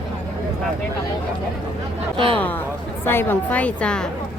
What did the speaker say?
ก็ใส่บั้งไฟจ้า